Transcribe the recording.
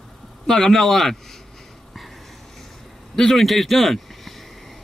Look, I'm not lying. This don't even taste done.